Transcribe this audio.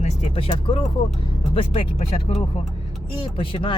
Початку руху, в безпеки початку руху і починає.